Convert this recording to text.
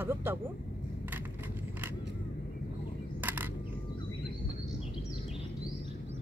가볍다고?